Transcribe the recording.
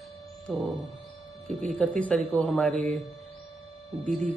तो क्योंकि 31 तारीख को हमारे दीदी।